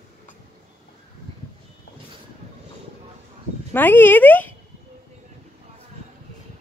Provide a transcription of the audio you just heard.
Maggi ఏది?